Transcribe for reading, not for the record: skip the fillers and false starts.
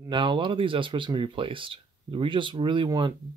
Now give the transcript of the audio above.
Now, a lot of these Espers can be replaced. We just really want